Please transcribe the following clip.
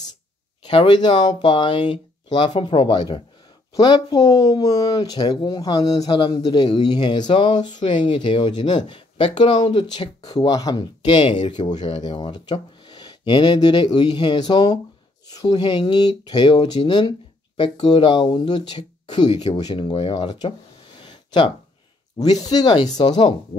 Carried out by platform provider. 플랫폼을 제공하는 사람들에 의해서 수행이 되어지는 background check와 함께 이렇게 보셔야 돼요. 알았죠? 얘네들에 의해서 수행이 되어지는 background check 이렇게 보시는 거예요. 알았죠? 자, with가 있어서.